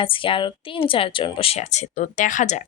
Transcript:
আজকে আরো 3-4 জন বসে আছে, তো দেখা যাক।